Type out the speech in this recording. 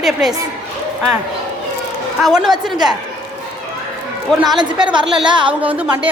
Place. ஒன்று வச்சிருங்க. ஒரு நாலஞ்சு பேர் வரல, அவங்க வந்து மண்டே.